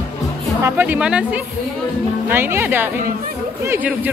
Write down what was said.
Papa di mana sih? Nah, ini ada ini. Ini jeruk-jeruk.